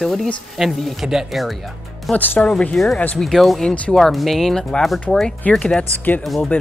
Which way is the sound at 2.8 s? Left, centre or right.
Centre.